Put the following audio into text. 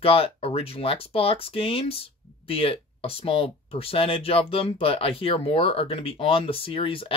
Got original Xbox games, be it a small percentage of them, but I hear more are going to be on the Series